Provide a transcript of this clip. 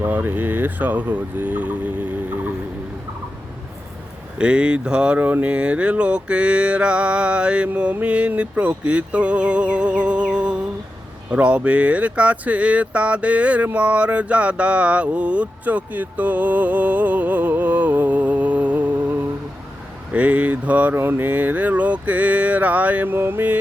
করে সহজে। এই ধরনের লোকেরাই মমিন প্রকৃত, রবের কাছে তাদের মর্যাদা উচ্চকিত। এই ধরনের লোকেরাই মমিন।